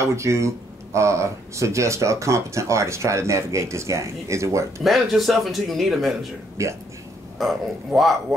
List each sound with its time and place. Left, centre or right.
0.0 s speech: right
4.8 s speech: centre
6.6 s speech: right
7.3 s speech: centre